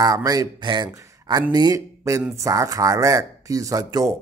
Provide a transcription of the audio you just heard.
ไม่แพง อันนี้เป็นสาขาแรกที่ซาโจ